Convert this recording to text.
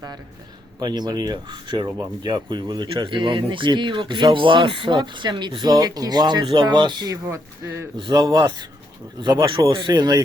Пані Марія, щиро вам дякую, величезний вам уклін Низький уклін за всім вас, хлопцям і ті, за вам, які ще там, за вас, ті, от, за вас, за вашого сина.